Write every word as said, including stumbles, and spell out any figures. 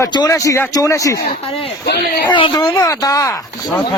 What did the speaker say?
ကျိုးနဲ့ရှိရကျိုးနဲ့ရှိ အဲ့တော့မသား။